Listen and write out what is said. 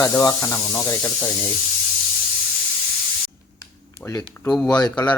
દવાખાનામાં નોકરી કરતા હોય ને એવી ઓલી ટ્યુબ વાળી કલર.